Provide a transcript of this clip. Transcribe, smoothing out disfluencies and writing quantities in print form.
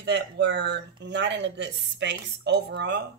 That were not in a good space overall.